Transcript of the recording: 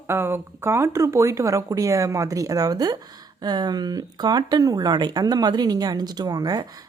காற்று போயிட்டு வரக்கூடிய மாதிரி, அதாவது காட்டன் உள்ளாடை அந்த மாதிரி நீங்கள் அணிஞ்சிட்டு வாங்க.